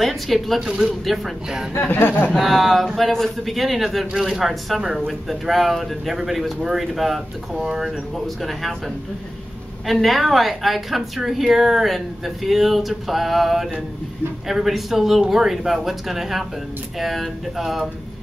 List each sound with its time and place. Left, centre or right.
0.0 s speech: centre
1.7 s speech: left
2.3 s speech: centre